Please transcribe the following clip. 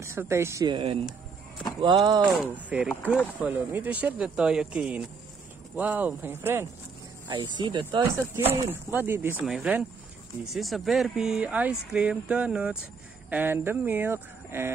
Station. Wow, very good. Follow me to share the toy again. Wow, my friend, I see the toys again. What is this, my friend? This is a Barbie, ice cream, donuts, and the milk.